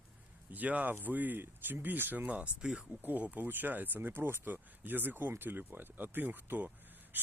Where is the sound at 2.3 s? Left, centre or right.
Right.